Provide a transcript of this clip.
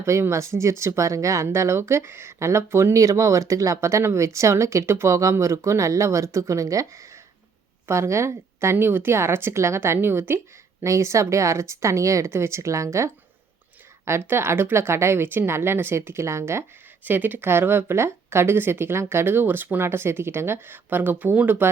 போய் மசிஞ்சிருச்சு பாருங்கள். அந்த அளவுக்கு நல்லா பொன்னிறமாக வறுத்துக்கலாம். அப்போ தான் நம்ம வச்சாலும் கெட்டு போகாமல் இருக்கும். நல்லா வறுத்துக்கணுங்க. பாருங்கள், தண்ணி ஊற்றி அரைச்சிக்கலாங்க. தண்ணி ஊற்றி நைஸாக அப்படியே அரைச்சி தனியாக எடுத்து வச்சுக்கலாங்க. அடுத்து அடுப்பில் கடாய் வச்சு நல்லெண்ணெய் சேர்த்திக்கலாங்க. சேர்த்திட்டு கருவேப்பிலை, கடுகு சேர்த்திக்கலாம். கடுகு ஒரு ஸ்பூனாட்டம் சேர்த்திக்கிட்டேங்க. பாருங்கள், பூண்டு.